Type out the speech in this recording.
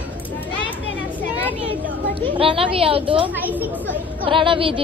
ಪ್ರಣವಿ ಯಾವುದು? ಪ್ರಣವಿ.